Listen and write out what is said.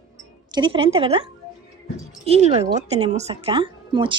Qué diferente, ¿verdad? Y luego tenemos acá mochilas.